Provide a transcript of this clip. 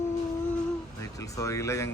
Little സോയിലെ.